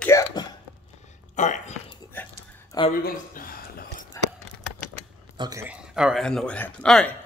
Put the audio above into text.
Yep. All right. All right, we're gonna. Oh, okay. All right, I know what happened. All right.